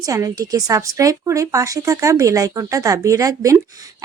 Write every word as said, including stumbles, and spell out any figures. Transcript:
চ্যানেলটিকে সাবস্ক্রাইব করে পাশে থাকা বেল আইকনটা দাবিয়ে রাখবেন।